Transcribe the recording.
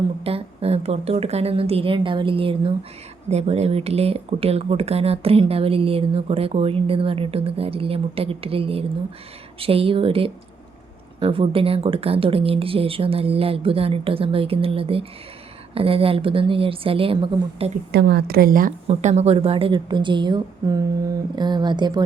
മുട്ട പുറത്ത് കൊടുക്കാനൊന്നും തീരെ ഉണ്ടാവലില്ലായിരുന്നു. അതേപോലെ വീട്ടിൽ കുട്ടികൾക്ക് കൊടുക്കാനും അത്ര ഉണ്ടാവലില്ലായിരുന്നു. കുറേ കോഴിയുണ്ടെന്ന് പറഞ്ഞിട്ടൊന്നും കാര്യമില്ല, മുട്ട കിട്ടലില്ലായിരുന്നു. പക്ഷേ ഈ ഒരു ഫുഡ് ഞാൻ കൊടുക്കാൻ തുടങ്ങിയതിന് ശേഷം നല്ല അത്ഭുതമാണ് കേട്ടോ സംഭവിക്കുന്നുള്ളത്. അതായത് അത്ഭുതം എന്ന് വിചാരിച്ചാൽ നമുക്ക് മുട്ട കിട്ടുക മാത്രമല്ല, മുട്ട നമുക്ക് ഒരുപാട് കിട്ടുകയും ചെയ്യും. അതേപോലെ.